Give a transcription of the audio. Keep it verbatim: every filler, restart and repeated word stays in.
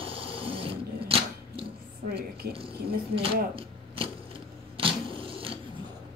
And uh, frick, I can't keep messing it up.